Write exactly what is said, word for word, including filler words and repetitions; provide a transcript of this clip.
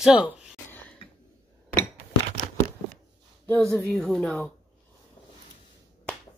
So, those of you who know,